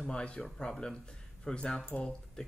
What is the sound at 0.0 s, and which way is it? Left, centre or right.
Speech, centre.